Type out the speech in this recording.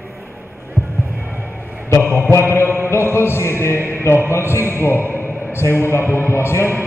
2,4, 2,7, 2,5. Segunda puntuación.